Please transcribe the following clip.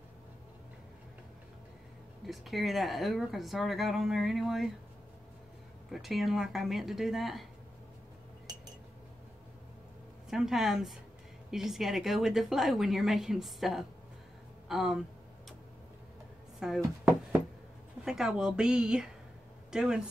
Just carry that over because it's already got on there anyway. Pretend like I meant to do that. Sometimes you just got to go with the flow when you're making stuff. So I think I will be doing